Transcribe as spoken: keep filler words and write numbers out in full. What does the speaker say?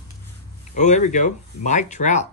Oh, there we go. Mike Trout.